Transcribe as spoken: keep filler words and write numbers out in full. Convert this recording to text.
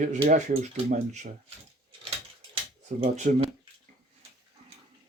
Że ja się już tu męczę. Zobaczymy.